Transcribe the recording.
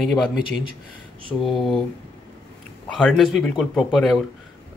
के बाद में चेंज। सो हार्डनेस भी बिल्कुल प्रॉपर है और।